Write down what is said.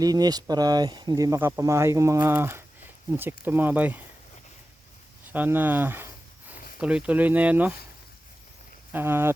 Linis para hindi makapamahay yung mga insekto, mga bay. Sana tuloy-tuloy na yan, no. At